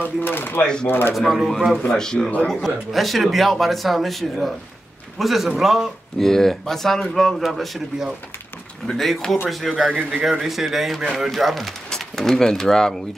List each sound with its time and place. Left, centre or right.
0.0 s speech: left
1.1 s a man's voice: centre
1.9 s a man's voice: centre